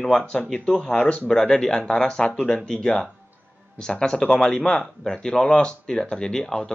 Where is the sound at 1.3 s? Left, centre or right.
Centre.